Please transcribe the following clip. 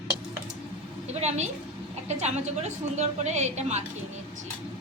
এবার আমি একটা চামচে করে সুন্দর করে এটা মাখিয়ে নিচ্ছি।